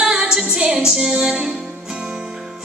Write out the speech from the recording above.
Much attention.